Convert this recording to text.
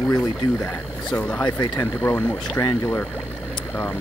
Really do that. So the hyphae tend to grow in more strangular